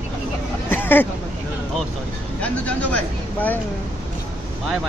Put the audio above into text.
Oh sorry. जान दो भाई। Bye. Bye.